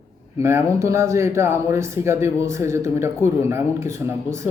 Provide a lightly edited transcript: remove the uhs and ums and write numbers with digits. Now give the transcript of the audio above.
না, এমন তো না যে এটা আমরের সিগা দিয়ে বলছে যে তুমি এটা করো না, এমন কিছু না, বলছে।